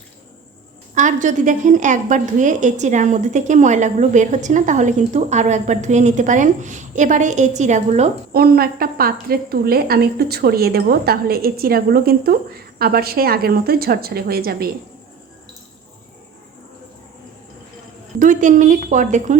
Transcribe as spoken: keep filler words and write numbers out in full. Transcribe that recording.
আর যদি দেখেন একবার ধুয়ে এই চিড়ার মধ্যে থেকে ময়লাগুলো বের হচ্ছে না, তাহলে কিন্তু আরও একবার ধুয়ে নিতে পারেন। এবারে এই চিড়াগুলো অন্য একটা পাত্রে তুলে আমি একটু ছড়িয়ে দেব, তাহলে এই চিড়াগুলো কিন্তু আবার সেই আগের মতোই ঝরঝরে হয়ে যাবে। দুই তিন মিনিট পর দেখুন।